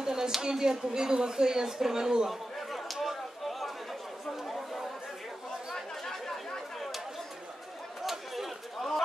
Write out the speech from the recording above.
На Шкендија победува со 1:0.